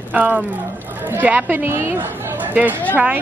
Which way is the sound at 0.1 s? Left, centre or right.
Right.